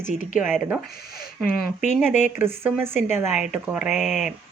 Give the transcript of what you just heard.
ചിരിക്കുമായിരുന്നു. പിന്നെ അതേ ക്രിസ്മസിന്റേതായിട്ട് കുറേ.